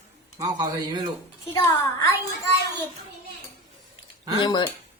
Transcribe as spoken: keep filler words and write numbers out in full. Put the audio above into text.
มาเอาข้าวใส่อีกไหมลูก ที่ดอเอาอีกเอาอีก ยังเบิด